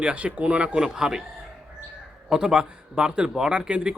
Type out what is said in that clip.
আসে কোনো না কোনোভাবে, অথবা ভারতের বর্ডার কেন্দ্রিক।